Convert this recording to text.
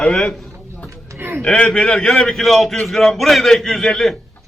Evet. Evet beyler, gene 1 kilo 600 gram. Burayı da 250.